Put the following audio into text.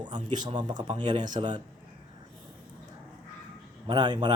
Ang Diyos Ama makapangyarihan sa lahat. Maraming maraming.